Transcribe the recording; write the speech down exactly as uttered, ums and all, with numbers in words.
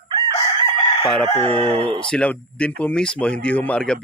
Para po sila din po mismo hindi ho maargabyado.